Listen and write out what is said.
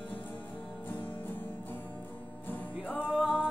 You're